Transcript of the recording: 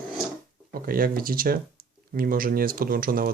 Ok, jak widzicie, mimo że nie jest podłączona.